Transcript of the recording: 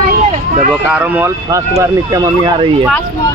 The Bokaro mall first bar Nitya mummy आ रही है।